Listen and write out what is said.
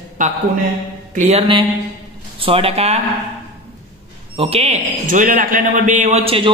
પાક્કું ને? ક્લિયર ને? 100%? ઓકે, જોઈ લો, દાખલા નંબર 2 એવો જ છે. જો.